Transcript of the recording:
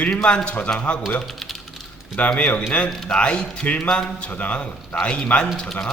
들만 저장하고요. 그 다음에 여기는 나이들만 저장하는 거예요. 나이만 저장하는.